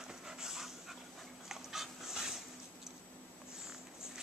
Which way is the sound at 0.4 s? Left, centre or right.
Centre.